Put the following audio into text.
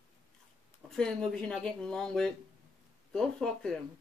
A family member you're not getting along with, go talk to them.